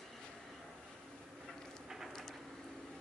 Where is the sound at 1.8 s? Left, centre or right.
Centre.